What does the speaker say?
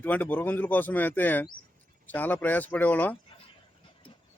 ఇటువంటి బుర్రగుంజుల కోసం అయితే చాలా ప్రయాసపడేవాళ్ళం.